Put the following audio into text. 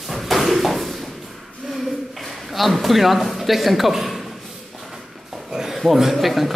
I'm putting on Jackson Cup. Moment, Jackson Cup.